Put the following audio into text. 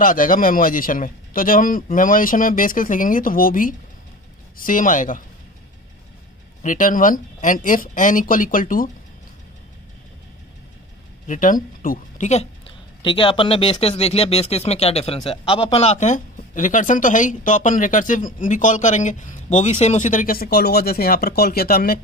आ जाएगा मेमोराइजेशन में। तो जब हम मेमोराइजेशन में बेस केस लिखेंगे तो वो भी सेम आएगा, return 1 and if n equal equal to return 2। ठीक है, ठीक है, अपन ने बेस केस देख लिया, बेस केस में क्या डिफरेंस है। अब अपन आते हैं, रिकर्सन तो है ही, तो अपन रिकर्सिव भी कॉल करेंगे, वो भी सेम उसी तरीके से कॉल होगा जैसे यहाँ पर कॉल किया था हमने।